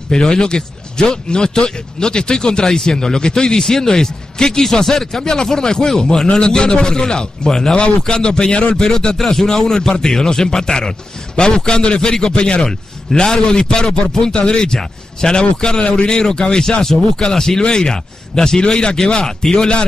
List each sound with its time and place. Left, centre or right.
0.1 s speech: left
8.8 s speech: left